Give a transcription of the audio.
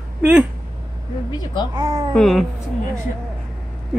Bi. Video ka? Hmm.